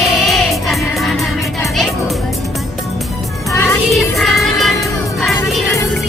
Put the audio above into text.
ಕನ್ನಡ ಮೆಟ್ಟಬೇಕು. ಕಾಶಿಗೆ ಸ್ನಾನ ಮಾಡು, ಕಾಶ್ಮೀರ.